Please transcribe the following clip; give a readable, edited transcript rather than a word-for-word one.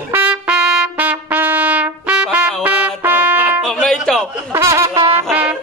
ภะคะวะโตไม่จบ